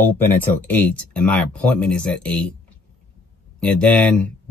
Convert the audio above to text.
Open until 8, and my appointment is at 8. And then